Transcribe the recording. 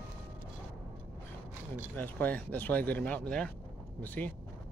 That's probably a good amount there. You see.